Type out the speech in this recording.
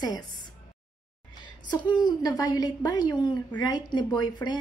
So kung na-violate ba yung right ni boyfriend